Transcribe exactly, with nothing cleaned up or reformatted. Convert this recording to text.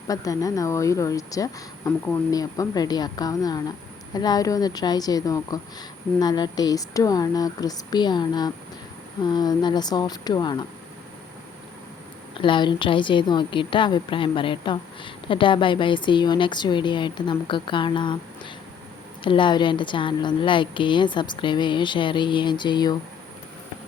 അപ്പം തന്നെ ഓയിലൊഴിച്ച് നമുക്ക് ഉണ്ണിയപ്പം റെഡിയാക്കാവുന്നതാണ്. എല്ലാവരും ഒന്ന് ട്രൈ ചെയ്ത് നോക്കൂ. നല്ല ടേസ്റ്റുമാണ്, ക്രിസ്പിയാണ്, നല്ല സോഫ്റ്റുമാണ്. എല്ലാവരും ട്രൈ ചെയ്ത് നോക്കിയിട്ട് അഭിപ്രായം പറയട്ടോ. Tata, bye bye, see you. Next video ആയിട്ട് നമുക്ക് കാണാം. എല്ലാവരും എന്റെ ചാനലൊന്ന് ലൈക്ക് ചെയ്യുകയും സബ്സ്ക്രൈബ് ചെയ്യുകയും ഷെയർ ചെയ്യുകയും ചെയ്യൂ.